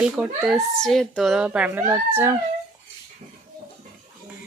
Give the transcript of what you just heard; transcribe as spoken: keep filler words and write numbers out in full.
করতে এসছি, তো প্যান্ডেল হচ্ছে।